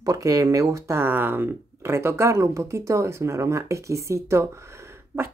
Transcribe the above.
Porque me gusta retocarlo un poquito, es un aroma exquisito.